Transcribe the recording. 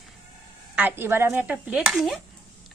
আর এবারে আমি একটা প্লেট নিয়ে